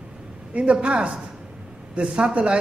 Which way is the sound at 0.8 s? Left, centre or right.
Right.